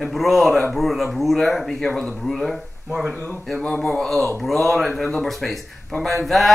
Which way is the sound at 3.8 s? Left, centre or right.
Centre.